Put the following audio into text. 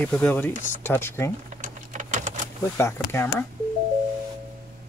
Capabilities, touchscreen with backup camera.